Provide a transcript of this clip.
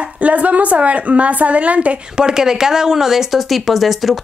Las vamos a ver más adelante, porque de cada uno de estos tipos de estructuras